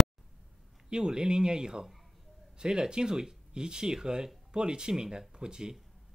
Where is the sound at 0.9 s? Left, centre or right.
Centre.